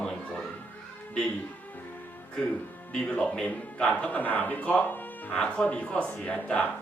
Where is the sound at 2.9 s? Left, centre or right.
Centre.